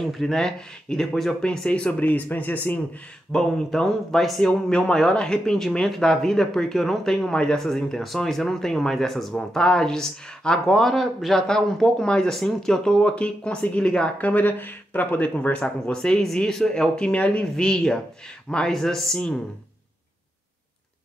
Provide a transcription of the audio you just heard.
Né? E depois eu pensei sobre isso, pensei assim, bom, então vai ser o meu maior arrependimento da vida, porque eu não tenho mais essas intenções, eu não tenho mais essas vontades. Agora já tá um pouco mais assim que eu tô aqui, consegui ligar a câmera para poder conversar com vocês, e isso é o que me alivia. Mas assim,